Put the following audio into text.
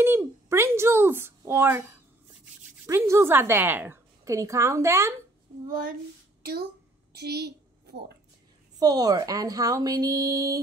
Many brinjals or brinjals are there? Can you count them? 1, 2, 3, 4. 4. And how many?